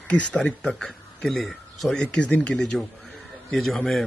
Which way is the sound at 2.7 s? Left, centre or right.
Centre.